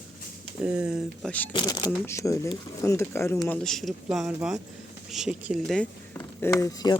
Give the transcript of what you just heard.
Başka bakalım, şöyle fındık aromalı şuruplar var. Bu şekilde. Fiyat.